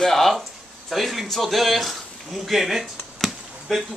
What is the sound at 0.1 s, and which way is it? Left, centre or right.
A man's voice, centre.